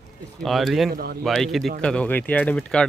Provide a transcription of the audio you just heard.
आर्यन भाई की दिक्कत हो गई थी एडमिट कार्ड।